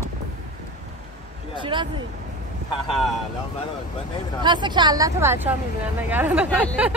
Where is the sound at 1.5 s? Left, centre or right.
Centre.